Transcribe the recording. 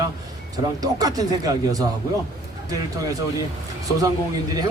저랑 똑같은 생각이어서 하고요. 를 통해서 우리 소상공인들이.